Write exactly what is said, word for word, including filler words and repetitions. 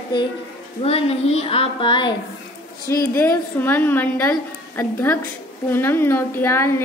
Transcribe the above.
वह नहीं आ पाए। श्रीदेव सुमन मंडल अध्यक्ष पूनम नौटियाल ने।